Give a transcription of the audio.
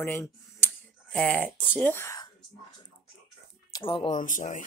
Morning at, oh, I'm sorry.